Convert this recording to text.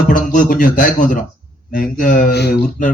படம் போது கொஞ்சம் தயக்கம் வந்துடும். நான் எங்க உறுப்பினர்.